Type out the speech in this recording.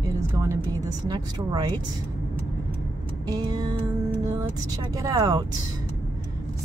It is going to be this next right. And let's check it out.